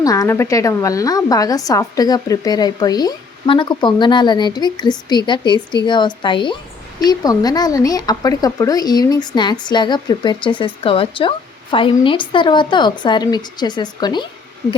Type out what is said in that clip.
నానబెట్టడం వలన బాగా సాఫ్ట్గా ప్రిపేర్ అయిపోయి మనకు పొంగనాలు అనేటివి క్రిస్పీగా టేస్టీగా వస్తాయి. ఈ పొంగనాలని అప్పటికప్పుడు ఈవినింగ్ స్నాక్స్ లాగా ప్రిపేర్ చేసేసుకోవచ్చు. 5 మినిట్స్ తర్వాత ఒకసారి మిక్స్ చేసేసుకొని.